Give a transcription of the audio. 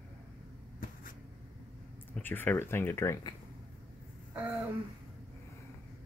What's your favorite thing to drink?